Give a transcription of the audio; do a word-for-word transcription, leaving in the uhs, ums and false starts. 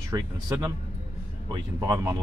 Street in Sydenham, or you can buy them online.